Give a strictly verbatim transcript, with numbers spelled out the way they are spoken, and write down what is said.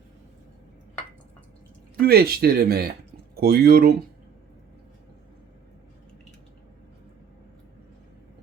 Güveçlerime koyuyorum.